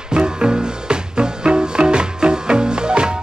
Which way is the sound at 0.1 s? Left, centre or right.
Right.